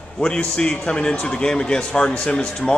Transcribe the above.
What do you see coming into the game against Hardin-Simmons tomorrow?